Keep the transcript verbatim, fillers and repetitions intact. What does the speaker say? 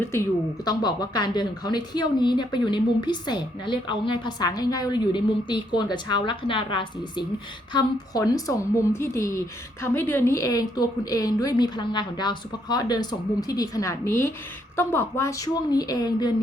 ฤตยูก็ต้องบอกว่าการเดินของเขาในเที่ยวนี้เนี่ยไปอยู่ในมุมพิเศษนะเรียกเอาง่ายภาษาง่ายๆว่าอยู่ในมุมตีโกนกับชาวลัคนาราศีสิงห์ทำผลส่งมุมที่ดีทำให้เดือนนี้เองตัวคุณเองด้วยมีพลังงานของดาวศุภเคราะห์เดินส่งมุมที่ดีขนาดนี้ ต้องบอกว่าช่วงนี้เองเดือน